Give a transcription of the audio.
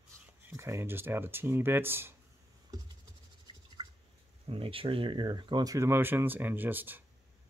Okay, and just add a teeny bit. And make sure you're going through the motions and just